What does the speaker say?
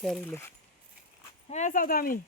കയറിയില്ലേ? ഏ സൗദാമി.